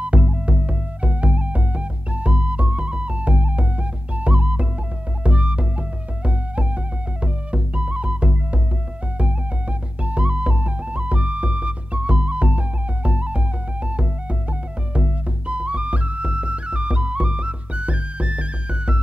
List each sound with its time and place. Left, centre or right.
0.0 s music: right